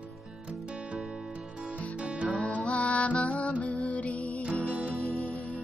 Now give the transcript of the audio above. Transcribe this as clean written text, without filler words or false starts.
I know I'm a moody.